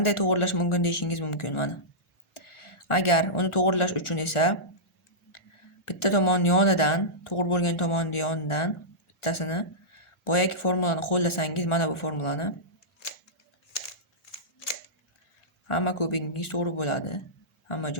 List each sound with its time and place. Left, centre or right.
0.0 s speech: left
5.8 s speech: left
15.6 s a man's voice: left